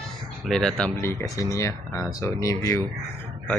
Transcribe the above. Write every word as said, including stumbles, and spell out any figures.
Boleh datang beli kat sini ya. Ha, so ni view.